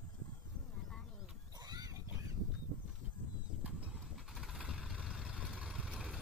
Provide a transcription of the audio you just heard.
Apa nih?